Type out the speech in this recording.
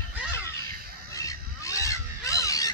(no speech)